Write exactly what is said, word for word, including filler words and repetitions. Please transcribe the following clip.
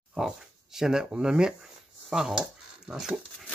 好，现在我们的面发好，拿出。